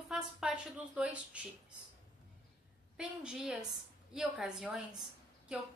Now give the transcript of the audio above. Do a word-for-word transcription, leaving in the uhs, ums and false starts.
Eu faço parte dos dois times. Tem dias e ocasiões que eu